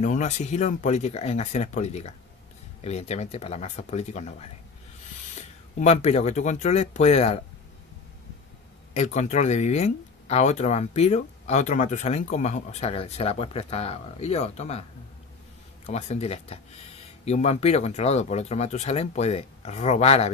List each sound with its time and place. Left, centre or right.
0.0 s speech: left
5.8 s speech: left
8.9 s speech: left
15.9 s speech: left